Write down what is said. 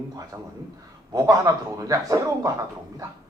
과정은 뭐가 하나 들어오느냐? 새로운 거 하나 들어옵니다.